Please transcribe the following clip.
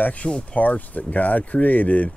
Actual parts that God created.